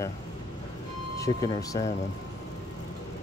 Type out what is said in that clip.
Chicken or salmon.